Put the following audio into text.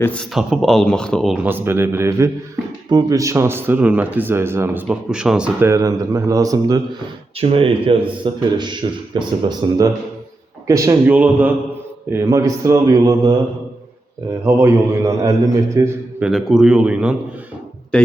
Heç tapıb almaq da olmaz belə bir evi. Bu bir şansdır, hörmətli izləyicilərimiz. Bax, bu şansı dəyərləndirmək lazımdır. Kimə ehtiyac varsa Pereşükür qəsəbəsində qəşəng yola da, magistral yola da, hava yolu ilə 50 metr, belə quru yolu ilə.